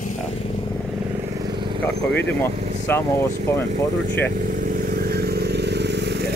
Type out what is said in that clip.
Evo. Kako vidimo, samo ovo spomen područje je.